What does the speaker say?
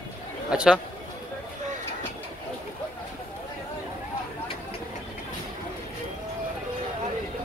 अच्छा।